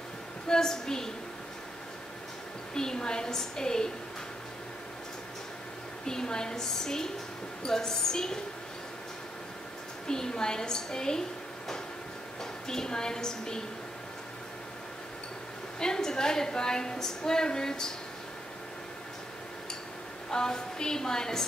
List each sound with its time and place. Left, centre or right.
0.5 s a woman's voice: centre
2.7 s a woman's voice: centre
6.0 s a woman's voice: centre
10.0 s a woman's voice: centre
12.6 s a woman's voice: centre
15.8 s a woman's voice: centre
20.2 s a woman's voice: centre